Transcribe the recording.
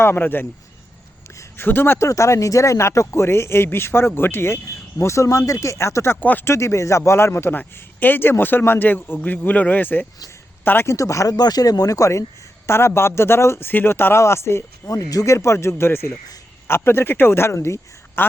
আমরা জানি। শুধুমাত্র তারা নিজেরাই নাটক করে এই বিস্ফোরক ঘটিয়ে মুসলমানদেরকে এতটা কষ্ট দিবে যা বলার মতো নয়। এই যে মুসলমান যেগুলো রয়েছে, তারা কিন্তু ভারতবর্ষের মনে করেন তারা বাপদাদারাও ছিল, তারাও আছে, যুগের পর যুগ ধরে ছিল। আপনাদেরকে একটা উদাহরণ দিই।